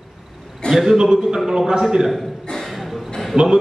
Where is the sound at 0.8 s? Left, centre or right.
Centre.